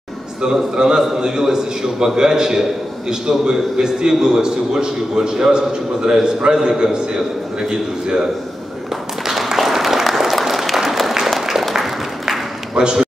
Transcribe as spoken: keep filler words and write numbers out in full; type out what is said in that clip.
страна становилась ещё богаче и чтобы гостей было всё больше и больше. Я вас хочу поздравить с праздником всех, дорогие друзья. Большое.